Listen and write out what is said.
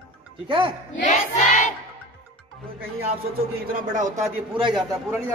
ठीक है? Yes sir. तो कहीं आप सोचो कि इतना बड़ा होता है तो ये पूरा ही जाता है, पूरा नहीं।